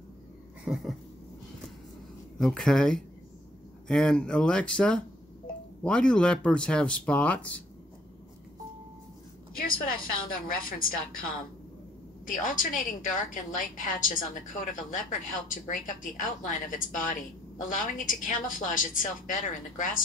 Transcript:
Okay. And Alexa, why do leopards have spots? Here's what I found on reference.com. The alternating dark and light patches on the coat of a leopard help to break up the outline of its body, allowing it to camouflage itself better in the grass.